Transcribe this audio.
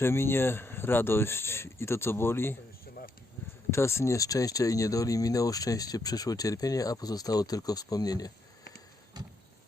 Przeminie radość i to, co boli, czasy nieszczęścia i niedoli, minęło szczęście, przyszło cierpienie, a pozostało tylko wspomnienie.